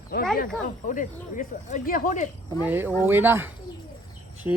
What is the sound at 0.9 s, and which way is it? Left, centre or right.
Speech, left.